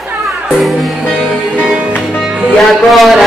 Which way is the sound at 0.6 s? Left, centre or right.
Centre.